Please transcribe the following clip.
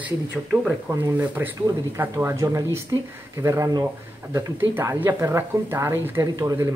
16 ottobre con un press tour dedicato a giornalisti che verranno da tutta Italia per raccontare il territorio delle